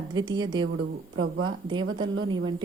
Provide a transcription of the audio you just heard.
అద్వితీయ దేవుడవు. ప్రభువా, దేవతల్లో నీ వంటి